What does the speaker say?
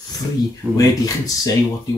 Free, where they can say what they